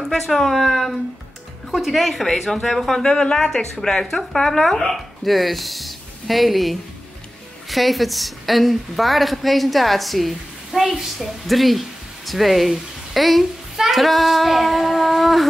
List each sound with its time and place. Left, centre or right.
0.0 s a woman's voice: centre